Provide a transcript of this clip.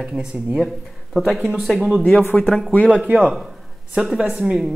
Aqui nesse dia. Tanto é que no segundo dia eu fui tranquilo aqui, ó. Se eu tivesse me